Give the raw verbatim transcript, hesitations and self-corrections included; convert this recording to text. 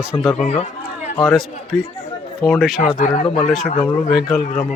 సందర్భంగా RSP foundation ఆధ్వర్యంలో మల్లేశ్వర గ్రామంలో వెంకల్ గ్రామం.